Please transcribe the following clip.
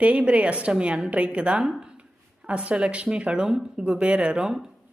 தேய்பிறை அஷ்டமி அன்றைக்கு தான் அஷ்டலக்ஷ்மிகளும் குபேரரும்.